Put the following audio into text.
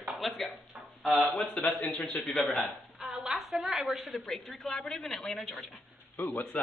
Let's go. What's the best internship you've ever had? Last summer, I worked for the Breakthrough Collaborative in Atlanta, Georgia. Ooh, what's that?